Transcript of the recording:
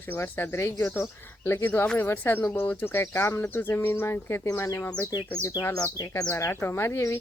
વરસાદ રહી ગયો હતો, એટલે કીધું આપણે વરસાદનું બહુ ઓછું કાંઈ કામ નહોતું જમીનમાં, ખેતીમાં ને એમાં બધે, તો કીધું હાલો આપણે એકાદ વાર આંટો મારી એવી.